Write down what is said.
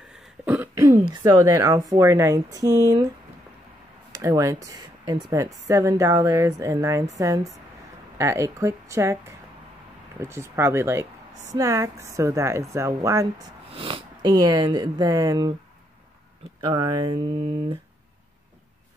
So then on 4/19, I went and spent $7.09 at a QuickChek, which is probably like snacks, so that is a want. And then on